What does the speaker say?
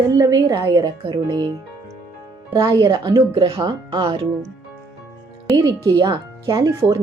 ಇದೆಲ್ಲವೇ ರಾಯರ ಕರುಣೆ. ರಾಯರ ಅನುಗ್ರಹ 6. ಅಮೆರಿಕೆಯ ಕ್ಯಾಲಿಫೋರ್ನಿಯಾ.